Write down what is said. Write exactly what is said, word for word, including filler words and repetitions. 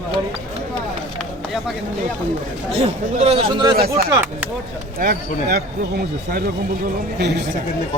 সুন্দর হয়েছে, সুন্দর হয়েছে, গুড শট। এক এক রকম হয়েছে, চার রকম বলতে।